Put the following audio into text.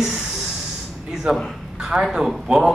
This is a kind of bomb.